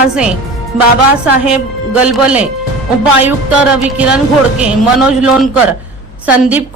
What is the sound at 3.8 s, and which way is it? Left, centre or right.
A woman's voice, centre.